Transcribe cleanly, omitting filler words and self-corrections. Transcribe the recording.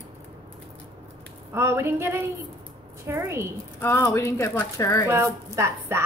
Oh, we didn't get any cherry. Oh, we didn't get black cherry. Well, that's sad.